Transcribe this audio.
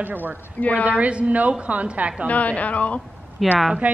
Work, where there is no contact on the bit. None at all. Yeah. Okay.